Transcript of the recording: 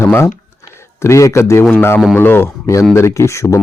త్రియేక దేవుని నామములో మీ అందరికీ శుభం.